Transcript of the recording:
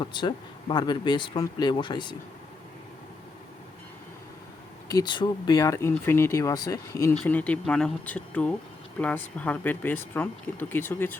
হচ্ছে ভার্বের base form play বসাইছি। কিছু বেয়ার ইনফিনিটিভ আছে। ইনফিনিটিভ মানে হচ্ছে টু প্লাস ভার্বের বেস ফর্ম, কিন্তু কিছু কিছু।